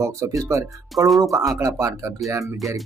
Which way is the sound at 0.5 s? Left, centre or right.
Right.